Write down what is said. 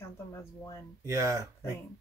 Count them as one Yeah, thing.